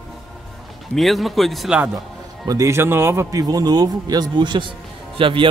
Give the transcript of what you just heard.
Mesma coisa desse lado, ó. Bandeja nova, pivô novo e as buchas já vieram.